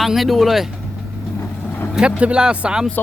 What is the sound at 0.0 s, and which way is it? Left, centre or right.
Speech, centre.